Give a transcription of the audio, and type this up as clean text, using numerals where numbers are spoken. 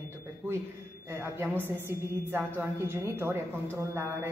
Per cui abbiamo sensibilizzato anche i genitori a controllare.